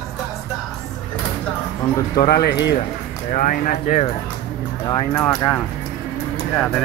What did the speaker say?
Conductora elegida. Qué vaina chévere. Qué vaina bacana. Ya.